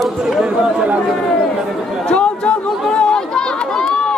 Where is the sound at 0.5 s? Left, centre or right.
Centre.